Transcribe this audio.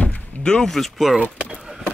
Doofus plural.